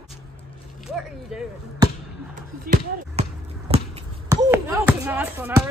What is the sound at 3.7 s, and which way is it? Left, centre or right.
Speech, centre.